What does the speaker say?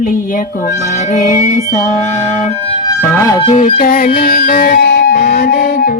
குமரேசா பாகு கனிமொழி.